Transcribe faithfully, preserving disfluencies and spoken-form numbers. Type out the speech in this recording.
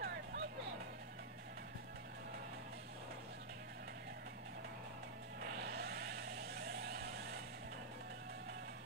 Open!